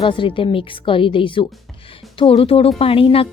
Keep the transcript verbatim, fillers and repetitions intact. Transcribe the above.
સરસ રીતે મિક્સ કરી દઈશું. થોડું થોડું પાણી નાખ.